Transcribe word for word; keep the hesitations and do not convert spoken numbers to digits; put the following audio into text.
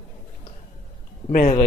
Bene.